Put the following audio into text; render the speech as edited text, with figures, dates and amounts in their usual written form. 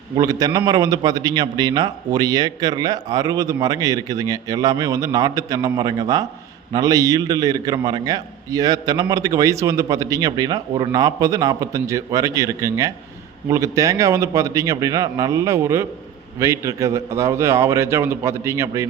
உங்களுக்கு தென்னை மரம் வந்து பார்த்துட்டிங்க அப்படின்னா ஒரு ஏக்கரில் 60 மரங்க இருக்குதுங்க. எல்லாமே வந்து நாட்டு தென்னை மரங்க தான், நல்ல ஈல்டில் இருக்கிற மரங்க. தென்னை மரத்துக்கு வயசு வந்து பார்த்துட்டிங்க அப்படின்னா ஒரு 40-45 வரைக்கும் இருக்குங்க. உங்களுக்கு தேங்காய் வந்து பார்த்துட்டிங்க அப்படின்னா நல்ல ஒரு வெயிட் இருக்குது. அதாவது ஆவரேஜாக வந்து பார்த்துட்டிங்க அப்படின்னா.